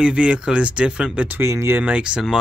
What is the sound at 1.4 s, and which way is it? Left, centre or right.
Speech, right.